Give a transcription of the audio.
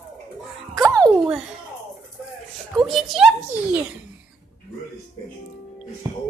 Go! Go get Jeffy! Really special. His whole